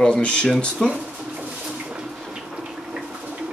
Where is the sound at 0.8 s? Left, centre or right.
Centre.